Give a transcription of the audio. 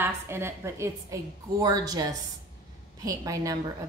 In it, but it's a gorgeous paint by number of